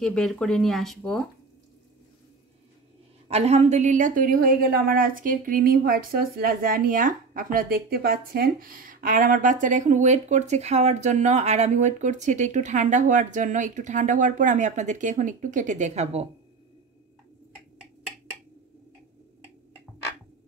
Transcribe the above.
বের করে নিয়ে আসবো। আলহামদুলিল্লাহ, তৈরি হয়ে গেল আমার আজকের creamy white sauce lasagne. আপনারা দেখতে পাচ্ছেন। আর আমার বাচ্চারা এখন ওয়েট করছে খাওয়ার জন্য, আর আমি ওয়েট করছি এটা একটু ঠান্ডা হওয়ার জন্য। একটু ঠান্ডা হওয়ার পর আমি আপনাদেরকে এখন একটু কেটে দেখাবো।